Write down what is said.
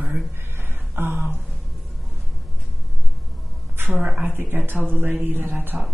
For I think I told the lady that I talked.